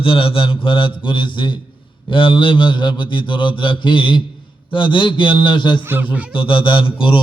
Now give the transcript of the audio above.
যারা দান খয়রাত করেছে, এ আল্লাহ মাদ্রাসার প্রতি দরদ রাখে, তাদেরকে আল্লাহ স্বাস্থ্য সুস্থতা দান করো।